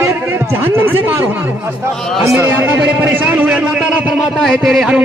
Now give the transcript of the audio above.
जहन्नुम से पार होना है। अब मेरे आका बड़े परेशान हुए। अल्लाह ताला फरमाता है तेरे हर।